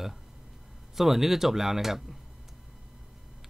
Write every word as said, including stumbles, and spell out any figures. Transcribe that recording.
เสมอนี่คือจบแล้วนะครับ